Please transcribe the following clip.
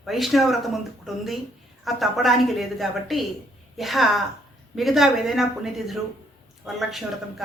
వైష్ణవ వ్రతం ఒకటి ఉంది, అది తప్పడానికి లేదు. కాబట్టి ఇహ మిగతా ఏదైనా పుణ్యతిథులు, వరలక్ష్మి వ్రతం.